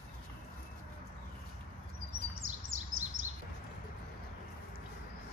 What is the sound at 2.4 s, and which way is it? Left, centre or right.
Bird, right.